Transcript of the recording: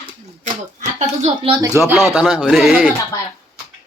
ते बघ, आता तो झोपला होता की झोपला होता ना? अरे. झोपला होता पार.